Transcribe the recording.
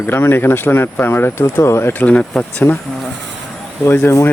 গ্রামীণ এখানে আসলে নেট পায়, আমার এয়ারটেল তো এয়ারটেল নেট পাচ্ছে না। ওই যে।